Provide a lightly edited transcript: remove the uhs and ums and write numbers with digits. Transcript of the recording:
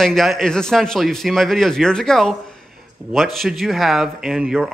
That is essential. You've seen my videos years ago. What should you have in your